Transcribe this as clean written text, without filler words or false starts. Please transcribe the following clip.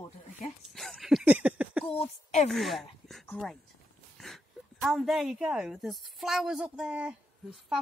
I guess. Gourds everywhere. It's great. And there you go. There's flowers up there. There's